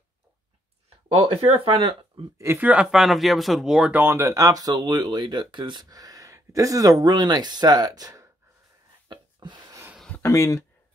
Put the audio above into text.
Well, if you're a fan of the episode War Dawn, then absolutely, because this is a really nice set. I mean,